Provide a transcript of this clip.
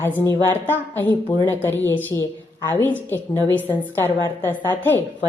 આજની વાર્તા અહીં પૂર્ણ કરીએ છીએ. આવી જ એક નવી સંસ્કાર વાર્તા સાથે.